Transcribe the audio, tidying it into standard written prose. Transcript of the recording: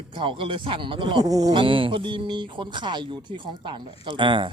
เขาก็เลยสั่งมาตลอด มันพอดีมีคนขายอยู่ที่ของต่างด้วยก็เลย อ่า